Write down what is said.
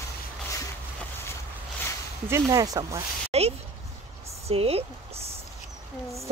He's in there somewhere. 5, 6,